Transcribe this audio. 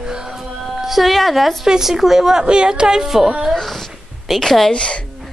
So yeah, that's basically what we have time for. Because.